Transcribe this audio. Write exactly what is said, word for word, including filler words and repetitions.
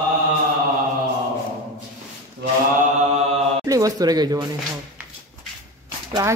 કેટલી વસ્તુ રહી ગઈ જોવાની. તો આ.